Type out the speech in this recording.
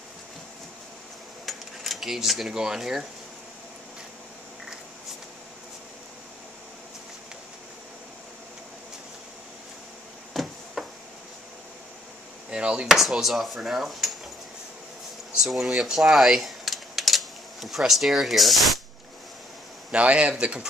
The gauge is going to go on here. And I'll leave this hose off for now. So when we apply compressed air here, now I have the